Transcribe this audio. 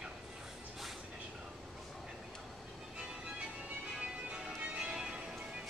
This morning's edition of Beyond.